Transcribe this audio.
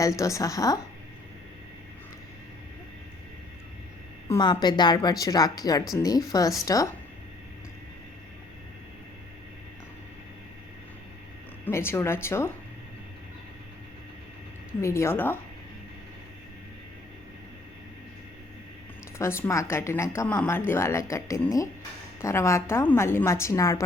పిల్లలతో సహా మా పెద్ద ఆడపడుచు రాఖీ కడుతుంది ఫస్ట్. మీరు చూడొచ్చు వీడియోలో. ఫస్ట్ మాకు కట్టినాక మా మరిది వాళ్ళకి కట్టింది. తర్వాత మళ్ళీ మా చిన్న.